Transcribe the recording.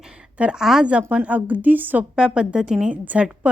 तर आज आपण अगदी सोप्या पद्धतीने झटपट.